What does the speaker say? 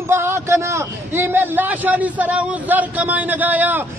بہا کناں، اے مئے لاشانی سرا اوں زر کمائینگایا۔